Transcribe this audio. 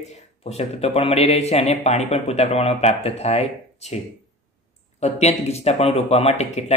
પોષક તત્વો પણ મળી રહે છે અને પાણી પણ પૂરતા પ્રમાણમાં પ્રાપ્ત થાય છે. અત્યંત ગીચતાપણું રોકવા માટે કેટલાક